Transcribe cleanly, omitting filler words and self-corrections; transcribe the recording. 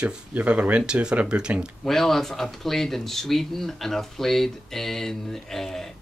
You've ever went to for a booking? Well, I've played in Sweden and I've played in